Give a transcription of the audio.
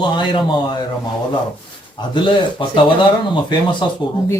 ஆயிரம் ஆயிரம் அவதாரம். அதுல 10 அவதாரம் நம்ம ஃபேமஸா சொல்றோம்.